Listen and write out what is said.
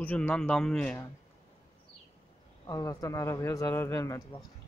Ucundan damlıyor yani. Allah'tan arabaya zarar vermedi bak.